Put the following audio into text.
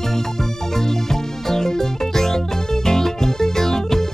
(no speech)